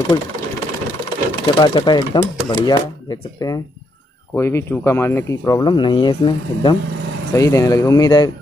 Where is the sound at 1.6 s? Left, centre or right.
Centre.